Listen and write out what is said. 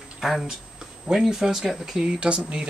And when you first get the key, it doesn't need